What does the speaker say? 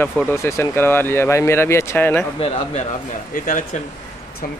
Photo session करवा लिया भाई, मेरा भी अच्छा है ना। अब मेरा, अब मेरा, अब मेरा ये त्याला छम।